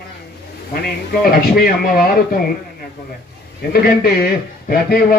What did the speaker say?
మన ఇంట్లో లక్ష్మీ అమ్మవారితో ఉన్నది. ఎందుకంటే ప్రతి.